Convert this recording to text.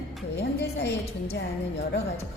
그 현대사회에 존재하는 여러 가지.